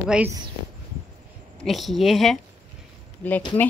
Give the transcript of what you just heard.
Guys एक ये है ब्लैक में।